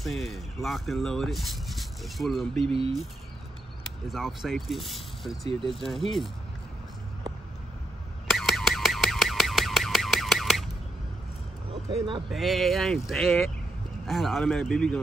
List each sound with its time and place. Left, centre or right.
0.0 s speech: centre
2.5 s speech: right
4.1 s speech: centre
8.3 s car alarm: centre
12.3 s speech: centre